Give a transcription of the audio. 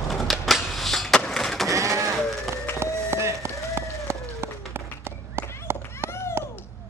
Yeah. Sick.